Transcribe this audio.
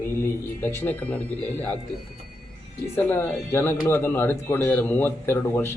ಇಲ್ಲಿ ಈ ದಕ್ಷಿಣ ಕನ್ನಡ ಜಿಲ್ಲೆಯಲ್ಲಿ ಆಗ್ತಿತ್ತು. ಈ ಸಲ ಜನಗಳು ಅದನ್ನು ಅರಿತುಕೊಂಡಿದ್ದಾರೆ. 32 ವರ್ಷ.